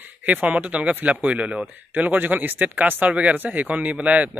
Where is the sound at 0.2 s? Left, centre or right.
Right.